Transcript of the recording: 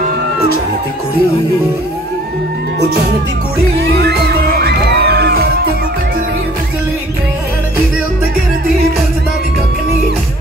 ओ चन्न दी कुड़ी, ओ चन्न दी कुड़ी।